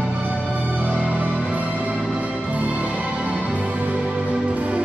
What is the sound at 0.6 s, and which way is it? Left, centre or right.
Music, right.